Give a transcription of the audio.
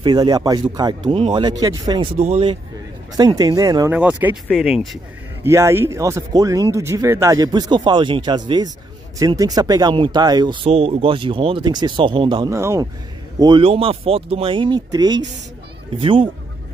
Fez ali a parte do cartoon, olha aqui a diferença do rolê. Você tá entendendo? É um negócio que é diferente. E aí, nossa, ficou lindo de verdade. É por isso que eu falo, gente, às vezes você não tem que se apegar muito. Ah, eu gosto de Honda, tem que ser só Honda. Não. Olhou uma foto de uma M3, viu?